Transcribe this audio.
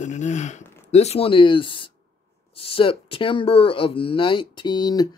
This one is September of 19.